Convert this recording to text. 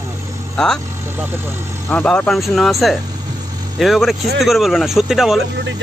হ্যাঁ, আমার বাবার পারমিশন নেওয়া আছে? এভাবে করে খিস্তি করে বলবেন না, সত্যিটা বলে।